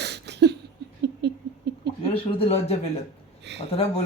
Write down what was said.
শুরুতে লজ্জা পেল কথাটা।